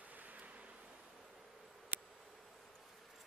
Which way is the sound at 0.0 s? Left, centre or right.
Right.